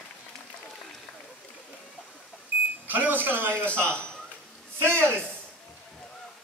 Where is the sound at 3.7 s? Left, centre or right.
Left.